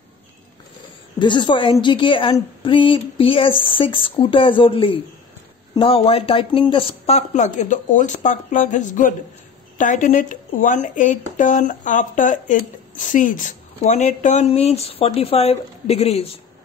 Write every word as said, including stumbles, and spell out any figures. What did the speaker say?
This is for N G K and pre B S six scooters only. Now while tightening the spark plug, if the old spark plug is good, tighten it one eight turn after it seats. one eight turn means forty-five degrees.